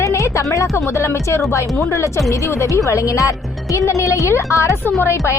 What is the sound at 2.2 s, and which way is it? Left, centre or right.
Speech, left.